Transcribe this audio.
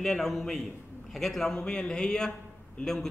اللي هي العمومية، الحاجات العمومية اللي هي ال.